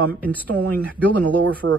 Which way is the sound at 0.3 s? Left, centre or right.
Centre.